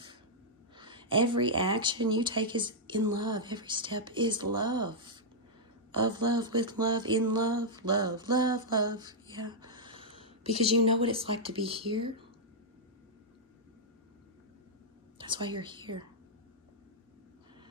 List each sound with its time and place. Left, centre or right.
0.7 s speech: centre
7.3 s a sound: centre
10.5 s speech: centre
15.1 s speech: centre